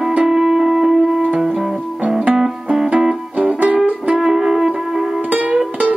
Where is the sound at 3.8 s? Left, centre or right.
Right.